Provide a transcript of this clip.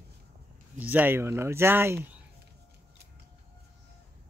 Dày mà nó dai.